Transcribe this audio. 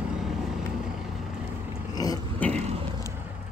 (no speech)